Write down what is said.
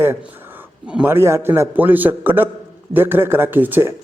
માળિયાહાટીના પોલીસે કડક દેખરેખ રાખી છે.